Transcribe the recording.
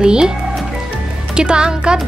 Kita angkat.